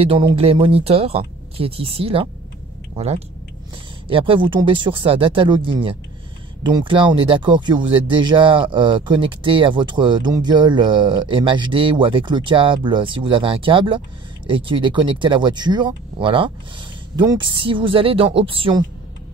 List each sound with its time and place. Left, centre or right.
0.0 s speech: centre
4.1 s speech: right